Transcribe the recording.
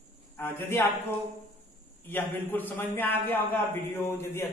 यदि आपको यह बिल्कुल समझ में आ गया होगा, वीडियो यदि।